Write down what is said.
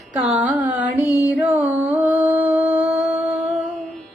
ಕಾಣಿರೋ.